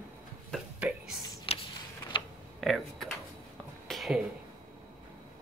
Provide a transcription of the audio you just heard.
The face. There we go. Okay.